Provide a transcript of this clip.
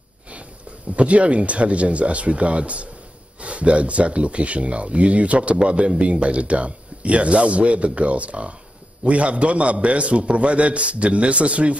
But you have intelligence as regards the exact location now. You talked about them being by the dam. Yes. Is that where the girls are? We have done our best. We provided the necessary